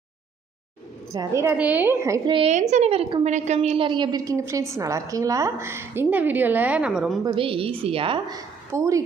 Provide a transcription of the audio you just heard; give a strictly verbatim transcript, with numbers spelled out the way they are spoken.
Radhe Radhe. Hi friends, அனைவருக்கும் வணக்கம். எல்லோரும் எப்படி இருக்கீங்க ஃப்ரெண்ட்ஸ்? நல்லா இருக்கீங்களா? இந்த வீடியோவில் நம்ம ரொம்பவே ஈஸியாக பூரி.